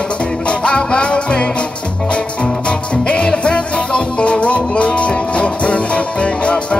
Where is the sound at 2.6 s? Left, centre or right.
Left.